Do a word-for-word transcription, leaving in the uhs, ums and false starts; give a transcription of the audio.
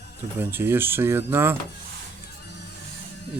Tu będzie jeszcze jedna. I